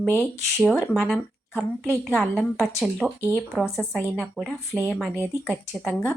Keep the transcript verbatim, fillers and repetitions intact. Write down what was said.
Make sure మనం కంప్లీట్గా అల్లం పచ్చడిలో ఏ ప్రాసెస్ అయినా కూడా ఫ్లేమ్ అనేది ఖచ్చితంగా.